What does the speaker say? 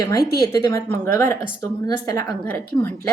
जेव्हाही ती येते तेव्हा मंगळवार असतो, म्हणूनच त्याला अंगारकी म्हटलं.